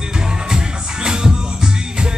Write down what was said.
I spin a little G.